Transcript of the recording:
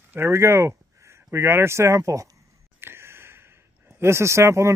There we go. We got our sample. This is sample number